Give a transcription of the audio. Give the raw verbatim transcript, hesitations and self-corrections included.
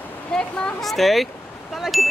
هيك ماهر. Stay. طلع.